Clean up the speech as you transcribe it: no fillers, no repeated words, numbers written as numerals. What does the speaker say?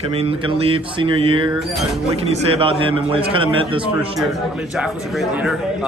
I mean, going to leave senior year. What can you say about him and what he's kind of meant this first year? I mean, Jack was a great leader.